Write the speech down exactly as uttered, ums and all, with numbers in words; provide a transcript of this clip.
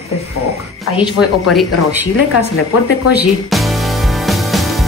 Pe foc. Aici voi opări roșiile ca să le pot decoji.